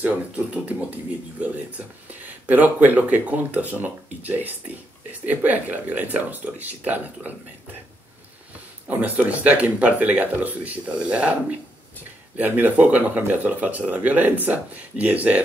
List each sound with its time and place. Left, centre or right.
0.0 s speech: centre
8.8 s speech: centre
12.5 s speech: centre